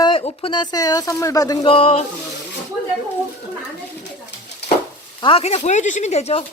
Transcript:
오픈하세요. 선물 받은 거. 아, 그냥 보여주시면 되죠.